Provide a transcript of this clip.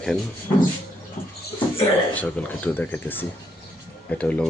দেখেন, সকলকে একটু দেখাইতেছি। এটা হলো।